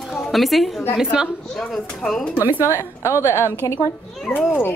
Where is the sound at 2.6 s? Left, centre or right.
Left.